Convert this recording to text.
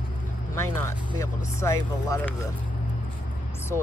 May not be able to save a lot of the soil.